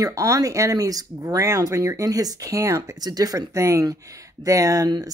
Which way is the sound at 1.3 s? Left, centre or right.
Right.